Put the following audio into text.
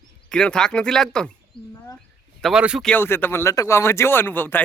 કિરણ, થાક નથી લાગતો ને? તમારું શું કેવું છે? તમને લટકવામાં જેવો અનુભવ થાય?